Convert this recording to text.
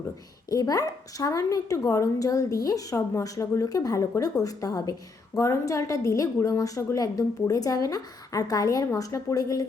এবার সামান্য একটু গরম জল দিয়ে সব মশলাগুলোকে ভালো করে কষতে হবে। গরম জলটা দিলে গুঁড়ো মশলাগুলো একদম পুড়ে যাবে না, আর কালিয়ার মশলা পুড়ে গেলে।